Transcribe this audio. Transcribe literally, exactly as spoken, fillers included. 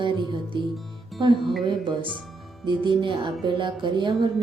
હતી, પણ હવે બસ. દીદીને આપેલા કરિયાવરને.